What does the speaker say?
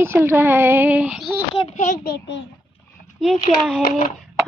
चल रहा है। ठीक है, फेंक देते हैं। ये क्या है?